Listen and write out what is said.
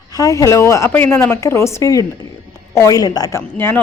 Hi hello, അപ്പോൾ ഇന്ന് നമുക്ക് റോസ്മേരി ഓയിൽ ഉണ്ടാക്കാം. ഞാൻ